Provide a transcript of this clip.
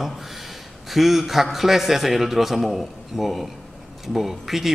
그 각 클래스에서 예를 들어서 뭐 PD.